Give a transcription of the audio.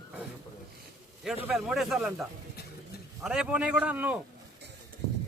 7 రూపాయలు మూడేసార్లు అంట. అడైపోయినాయి కూడా అన్ను.